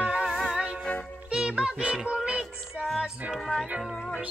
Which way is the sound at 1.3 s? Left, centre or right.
Centre.